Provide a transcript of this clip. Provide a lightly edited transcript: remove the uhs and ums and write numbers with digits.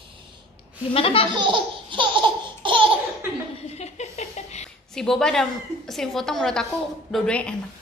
Gimana, Kak? Si boba dan Xing Fu Tang menurut aku dua-duanya enak.